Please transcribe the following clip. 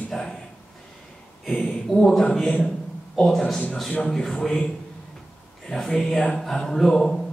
Hubo también otra situación que fue que la feria anuló.